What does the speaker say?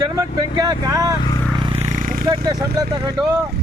ಜನ್ಮಕ್ಕೆ ಬೆಂಕಿ ಹಾಕ, ಪುಕ್ಕಟ್ಟೆ ಸಂಬಳ ತಗೊಂಡು.